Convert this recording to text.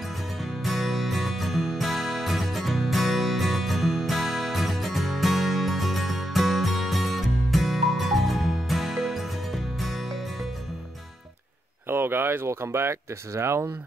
Hello guys, welcome back. This is Alan.